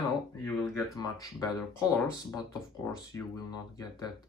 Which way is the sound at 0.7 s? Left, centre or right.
Centre.